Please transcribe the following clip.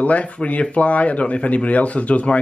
Left when you fly. I don't know if anybody else does. Mine.